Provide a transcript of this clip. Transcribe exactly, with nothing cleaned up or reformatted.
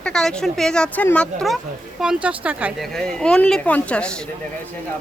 একটা কালেকশন পেয়ে যাচ্ছেন মাত্র পঞ্চাশ টাকায়, অনলি পঞ্চাশ।